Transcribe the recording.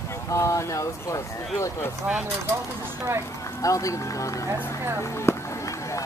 No, it was close. It was really close. On the result is a strike. I don't think it was gone though. That's a count.